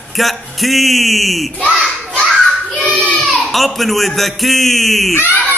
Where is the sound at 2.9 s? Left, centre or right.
Left.